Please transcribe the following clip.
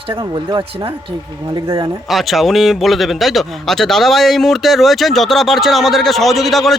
এখন বলতে পারছি না ঠিক, মালিকদা জানে। আচ্ছা, উনি বলে দেবেন, তাই তো? আচ্ছা, দাদাভাই এই মুহূর্তে রয়েছেন, যতটা পারছেন আমাদেরকে সহযোগিতা করে।